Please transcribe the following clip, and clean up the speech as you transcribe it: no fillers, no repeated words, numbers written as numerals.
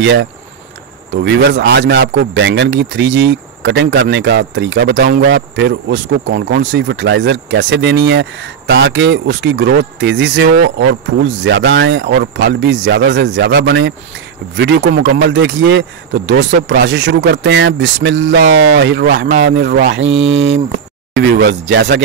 है। तो व्यूअर्स, आज मैं आपको बैंगन की 3G cutting करने का तरीका बताऊंगा, फिर उसको कौन कौन सी फर्टिलाइज़र कैसे देनी है ताकि उसकी ग्रोथ तेज़ी से हो और फूल ज़्यादा आएँ और फल भी ज़्यादा से ज़्यादा बने। वीडियो को मुकम्मल देखिए। तो दोस्तों प्रोसेस शुरू करते हैं। बिस्मिल्लाहिर्रहमानिर्रहीम। व्यूअर्स, जैसा कि